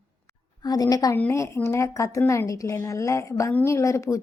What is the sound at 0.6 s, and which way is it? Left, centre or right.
Speech, left.